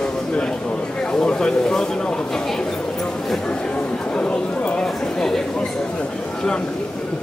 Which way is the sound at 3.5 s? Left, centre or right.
Centre.